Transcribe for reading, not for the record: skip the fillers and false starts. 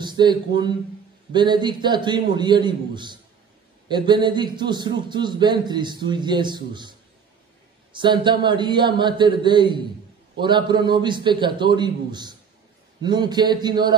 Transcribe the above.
Tecum, benedicta tu in mulieribus, et benedictus fructus ventris tui, Iesus. Sancta Maria, Mater Dei, ora pro nobis peccatoribus, nunc et in hora.